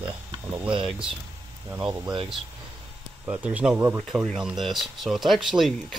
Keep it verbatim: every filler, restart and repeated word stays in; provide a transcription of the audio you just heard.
The, on the legs, on all the legs. But there's no rubber coating on this, so it's actually